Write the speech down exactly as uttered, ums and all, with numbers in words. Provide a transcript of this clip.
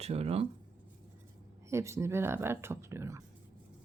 Tutuyorum. Hepsini beraber topluyorum.